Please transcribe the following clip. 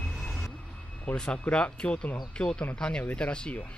これ桜、京都の種を植えたらしいよ。